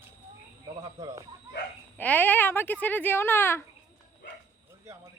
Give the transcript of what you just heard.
বাবা হাত ধরো। এই এই, আমাকে ছেড়ে যেও না। ওই যে আমাদের।